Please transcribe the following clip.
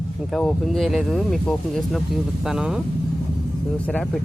ఇంకా ఓపెన్ చేయలేదు, మీకు ఓపెన్ చేసినప్పుడు చూపిస్తాను. చూసారా?